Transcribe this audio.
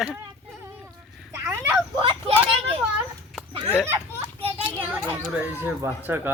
বন্ধুরা, এই যে বাচ্চা।